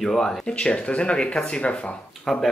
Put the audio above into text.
Vale. E certo, se no che cazzo si fa fa? Vabbè,